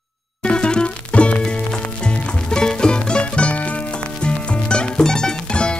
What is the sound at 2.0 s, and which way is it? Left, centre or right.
Music, centre.